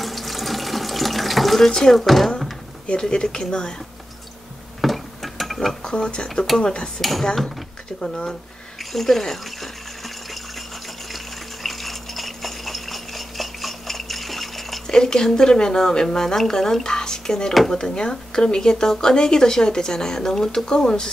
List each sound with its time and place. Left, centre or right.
0.0 s water tap: centre
1.7 s speech: centre
2.0 s speech: centre
2.9 s speech: centre
4.8 s a sound: centre
5.8 s speech: centre
7.0 s speech: centre
8.3 s water: centre
15.0 s speech: centre